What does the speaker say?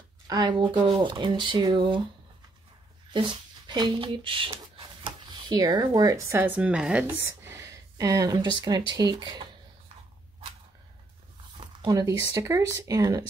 I will go into this page here where it says meds, and I'm just going to take one of these stickers and